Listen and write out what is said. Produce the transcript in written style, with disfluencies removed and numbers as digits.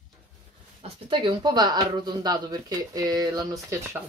Aspetta che un po' va arrotondato perché l'hanno schiacciato.